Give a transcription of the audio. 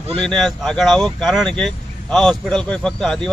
ભૂલીને આગળ આવો, કારણ કે આ હોસ્પિટલ કોઈ ફક્ત આદિવાસી.